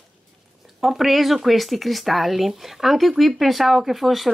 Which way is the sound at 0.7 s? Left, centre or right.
Centre.